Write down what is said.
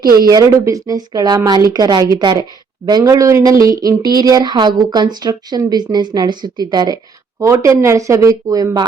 ಎರಡು ಬಿಸ್ನೆಸ್ಗಳ ಮಾಲೀಕರಾಗಿದ್ದಾರೆ. ಬೆಂಗಳೂರಿನಲ್ಲಿ ಇಂಟೀರಿಯರ್ ಹಾಗೂ ಕನ್ಸ್ಟ್ರಕ್ಷನ್ ಬಿಸ್ನೆಸ್ ನಡೆಸುತ್ತಿದ್ದಾರೆ. ಹೋಟೆಲ್ ನಡೆಸಬೇಕು ಎಂಬ.